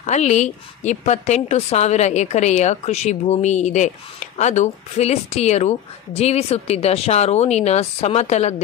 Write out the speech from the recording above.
ಅಲ್ಲಿ 28,000 ಎಕರೆಯ ಕೃಷಿ ಭೂಮಿ ಇದೆ. ಅದು ಫಿಲಿಷ್ಟಿಯರು ಜೀವಿಸುತ್ತಿದ್ದ ಶಾರೋನಿನ ಸಮತಲ.